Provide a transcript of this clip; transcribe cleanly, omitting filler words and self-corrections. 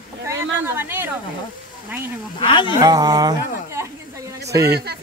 Habanero. Ajá. Sí.